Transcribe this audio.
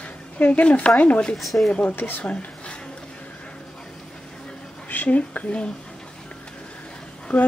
Okay, I'm gonna find what it say about this one. Shade cream.